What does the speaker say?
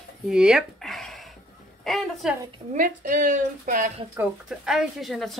Yep. En dat zeg ik met een paar gekookte eitjes. En dat